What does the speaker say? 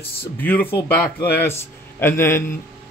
It's beautiful back glass, and then